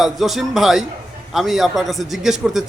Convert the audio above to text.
জসিম ভাই, আমি আপনার কাছে জিজ্ঞেস করতে।